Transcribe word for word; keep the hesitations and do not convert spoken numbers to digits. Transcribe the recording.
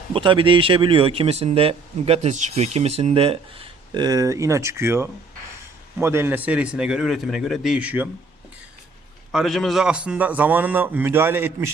Bu tabi değişebiliyor. Kimisinde Gates çıkıyor, kimisinde e, I N A çıkıyor. Modeline, serisine göre, üretimine göre değişiyor. Aracımıza aslında zamanında müdahale etmiş.